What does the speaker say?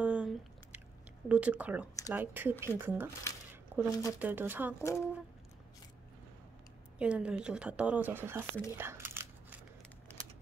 Rose 컬러, light pink인가? 그런 것들도 사고 얘네들도 다 떨어져서 샀습니다.